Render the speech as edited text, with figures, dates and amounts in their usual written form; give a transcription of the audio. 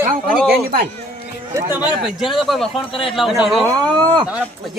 ખાઉં કની ઘેરની બાન. તમારે ભજીયાને તો કોઈ વખાણ કરે એટલા ઓછા. ઓહો. તમારા.